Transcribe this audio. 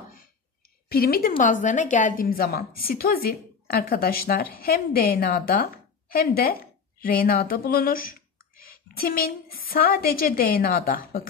Pirimidin bazlarına geldiğim zaman sitozin arkadaşlar hem DNA'da hem de RNA'da bulunur. Timin sadece DNA'da. Bakın.